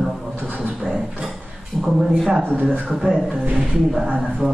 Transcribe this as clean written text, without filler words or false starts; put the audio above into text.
Molto sospetto. Un comunicato della scoperta relativa alla